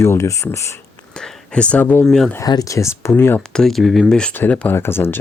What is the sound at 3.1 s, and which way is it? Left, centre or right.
Speech, left.